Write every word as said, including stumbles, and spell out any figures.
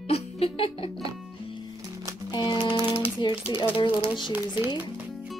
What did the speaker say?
And here's the other little shoesy.